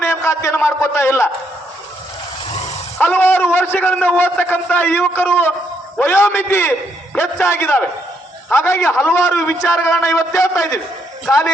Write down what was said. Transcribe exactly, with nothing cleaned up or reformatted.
ನೇಮಕಾತಿಯನ್ನು ಮಾಡ್ಕೋತಾ ಇಲ್ಲ. ಹಲವಾರು ವರ್ಷಗಳಿಂದ ಓದ್ತಕ್ಕಂತ ಯುವಕರು ವಯೋಮಿತಿ ಹೆಚ್ಚಾಗಿದ್ದಾವೆ. ಹಾಗಾಗಿ ಹಲವಾರು ವಿಚಾರಗಳನ್ನ ಇವತ್ತು ಹೇಳ್ತಾ ಇದ್ದೀವಿ. ಖಾಲಿ.